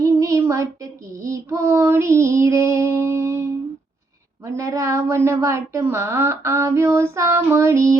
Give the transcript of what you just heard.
મટકી ફોડી રે. વનરાવન વાટમાં આવ્યો સામળિયો.